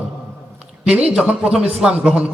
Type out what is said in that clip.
তিনি যখন প্রথম ইসলাম গ্রহণ